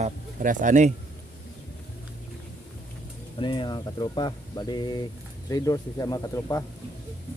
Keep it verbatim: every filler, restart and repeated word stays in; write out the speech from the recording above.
Parehas ani. Ano yung mga katropa? Bali three doors siya mga katropa.